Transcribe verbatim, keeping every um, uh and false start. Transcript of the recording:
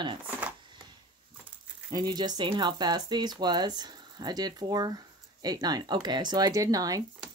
Minutes. And you just seen how fast these was. I did four, eight, nine. Okay, so I did nine.